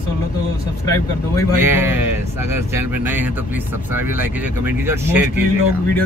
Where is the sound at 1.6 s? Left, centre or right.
Centre.